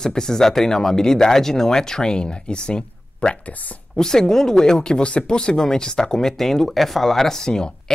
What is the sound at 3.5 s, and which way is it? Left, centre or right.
Speech, left.